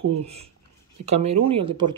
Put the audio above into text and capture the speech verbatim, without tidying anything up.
Escudos. De Camerún y el de Portugal.